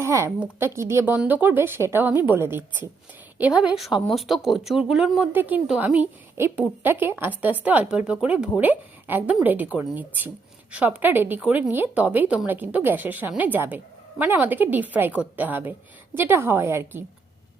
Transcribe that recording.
হ্যাঁ, মুখটা কি দিয়ে বন্ধ করবে সেটাও আমি বলে দিচ্ছি। এভাবে সমস্ত কচুরগুলোর মধ্যে কিন্তু আমি এই পুরটাকে আস্তে আস্তে অল্প অল্প করে ভরে একদম রেডি করে নিচ্ছি। সবটা রেডি করে নিয়ে তবেই তোমরা কিন্তু গ্যাসের সামনে যাবে, মানে আমাদেরকে ডিপ ফ্রাই করতে হবে, যেটা হয় আর কি।